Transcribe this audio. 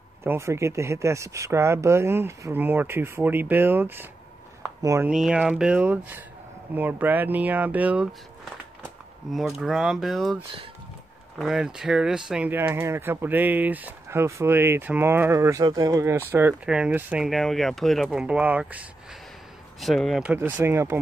Don't forget to hit that subscribe button for more 240 builds, more neon builds, more Brad neon builds, more Grom builds. We're going to tear this thing down here in a couple days. Hopefully tomorrow or something, we're going to start tearing this thing down. We got to put it up on blocks. So we're going to put this thing up on